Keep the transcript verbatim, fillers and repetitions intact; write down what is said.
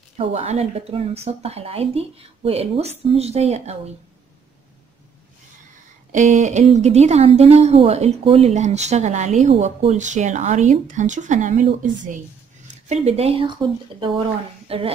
هو على الباترون المسطح العادي والوسط مش ضيق قوي. الجديد عندنا هو الكول اللي هنشتغل عليه، هو كول شال عريض. هنشوف هنعمله إزاي. في البداية هاخد دوران الرقبة.